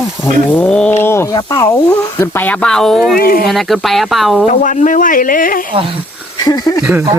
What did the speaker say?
โอ้ อย่าเป่า เกินไปอะเปล่าเนี่ยนะเกินไปอะเปล่า ตะวันไม่ไหวเลย